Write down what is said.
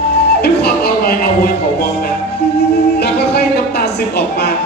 ด้วยความอาลัยอาวรณ์ของมองนะ นางค่อยๆน้ำตาซึมออกมา